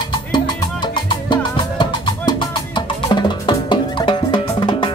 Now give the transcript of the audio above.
Y mi maquinita voy pa' disfrutar.